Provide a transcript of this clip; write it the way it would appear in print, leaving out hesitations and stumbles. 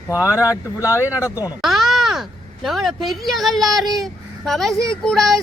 பாராட்டு விழாவே நடத்தணும். நம்மள பெரிய கல்லாறு சமசி கூடாது.